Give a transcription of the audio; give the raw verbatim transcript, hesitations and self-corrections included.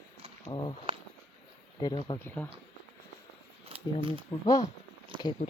어, 내려가기가 위험해. 어! 개구리.